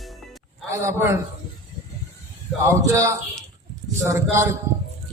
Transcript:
आज आपण गावच्या सरकार.